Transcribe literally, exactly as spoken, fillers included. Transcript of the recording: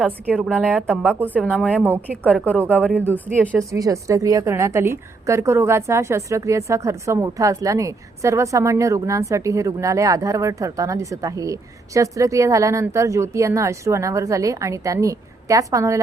शासकीय रुग्णालयात तंबाखू सेवनामुळे मौखिक कर्करोगावरील दुसरी यशस्वी शस्त्रक्रिया करण्यात आली. कर्करोगाचा शस्त्रक्रियेचा खर्च मोठा असल्याने सर्वसामान्य रुग्णांसाठी हे रुग्णालय आधारवड ठरताना दिसत आहे. शस्त्रक्रिया झाल्यानंतर ज्योती यांना अश्रू अनावर झाले आणि त्यांनी त्याच पानवलेला.